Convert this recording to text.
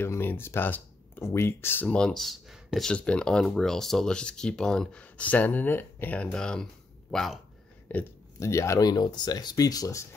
Given me these past weeks, months. It's just been unreal. So let's just keep on sending it. And wow. Yeah, I don't even know what to say. Speechless.